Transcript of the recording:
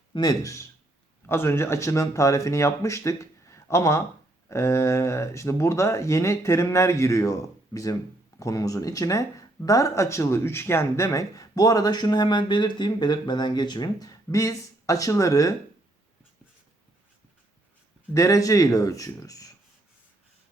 nedir? Az önce açının tarifini yapmıştık ama şimdi burada yeni terimler giriyor bizim konumuzun içine. Dar açılı üçgen demek. Bu arada şunu hemen belirteyim, belirtmeden geçmeyeyim. Biz açıları derece ile ölçüyoruz.